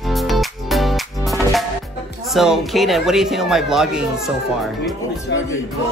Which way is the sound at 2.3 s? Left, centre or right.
Centre.